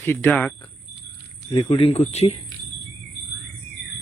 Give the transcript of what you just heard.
ডাক রেকর্ডিং করছি।